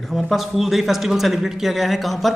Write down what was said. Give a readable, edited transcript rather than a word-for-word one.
हमारे पास Phooldei festival celebrate किया गया है कहाँ पर?